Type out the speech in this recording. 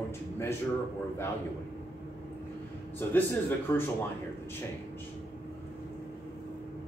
To measure or evaluate. So this is the crucial line here, the change.